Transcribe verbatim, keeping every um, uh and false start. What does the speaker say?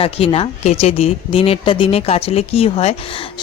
রাখি না, কেচে দিই। দিনেরটা দিনে কাচলে কি হয়।